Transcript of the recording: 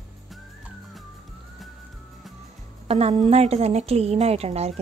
അപ്പം നന്നായിട്ട് തന്നെ ക്ലീൻ ആയിട്ടുണ്ടായിരിക്കും.